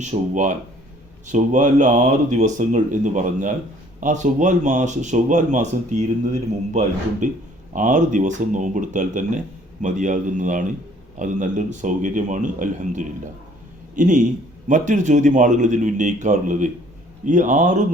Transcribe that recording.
ഷവ്വാലിൽ 6 ദിവസങ്ങൾ എന്ന് പറഞ്ഞാൽ ആ ഷവ്വാൽ മാസം തീരുന്നതിന് മുമ്പായിക്കൊണ്ട് 6 ദിവസം നോമ്പെടുത്താൽ തന്നെ മതിയാകുന്നതാണ്. അത് നല്ലൊരു സൗകര്യമാണ്, അൽഹംദുലില്ലാ. ഇനി മറ്റൊരു ചോദ്യം ആളുകൾ ഇതിൽ ഉന്നയിക്കാറുള്ളത്, ഈ 6